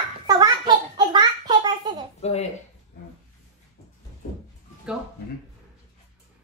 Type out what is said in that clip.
So rock, paper, it's rock, paper, scissors. Go ahead. Go. Mm-hmm.